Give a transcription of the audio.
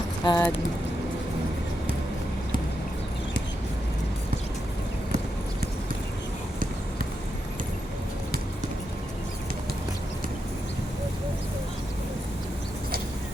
Lakad.